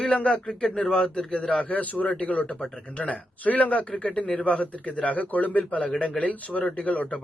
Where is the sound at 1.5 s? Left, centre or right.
Left.